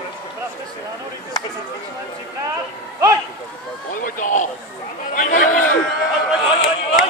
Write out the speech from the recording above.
Připravte si ráno, dejte si na připrav. Pojď! Pojď, pojď! Pojď, pojď, pojď!